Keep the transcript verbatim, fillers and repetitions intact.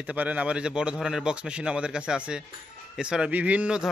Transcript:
নিতে পারেন। আবার এই যে বড় ধরনের বক্স মেশিন আমাদের কাছে আছে। এছাড়া বিভিন্ন ধরনের।